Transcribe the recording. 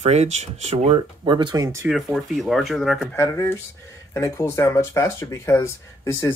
Fridge, sure, we're between 2 to 4 feet larger than our competitors, and it cools down much faster because this is